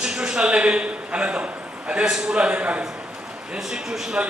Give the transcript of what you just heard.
Institutional level అనేద్దాం, అదే school అదే college. Institutional.